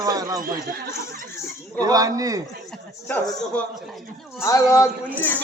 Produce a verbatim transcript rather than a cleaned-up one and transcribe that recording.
రావు బయట. ఇవన్నీ ఆగో గుంజి.